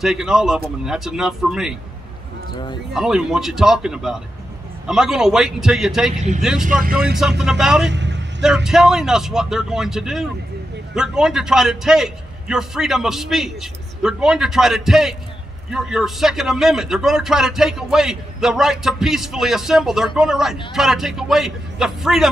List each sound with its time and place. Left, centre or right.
0.0 s a man's voice: centre
2.9 s a man's voice: centre
6.8 s speech: right
7.2 s a man's voice: centre
7.9 s vehicle: right
8.4 s a man's voice: centre